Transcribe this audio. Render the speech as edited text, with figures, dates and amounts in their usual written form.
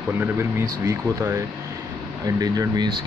Vulnerable means weak होता है, endangered means.